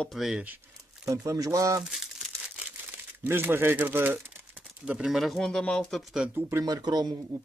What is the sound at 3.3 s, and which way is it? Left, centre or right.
Speech, right.